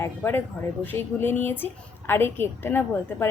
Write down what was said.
একবারে ঘরে বসেই গুলে নিয়েছি। আর এই কেকটা না বলতে পারেন।